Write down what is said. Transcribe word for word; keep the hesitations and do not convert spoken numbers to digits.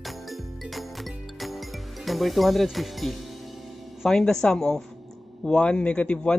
Number two hundred fifty. Find the sum of one, negative one.